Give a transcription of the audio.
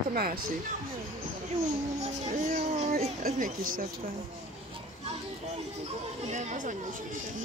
A másik. Jaj, ez még kisebb talán. De az anyja is kisebb.